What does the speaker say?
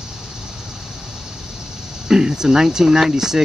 It's a 1996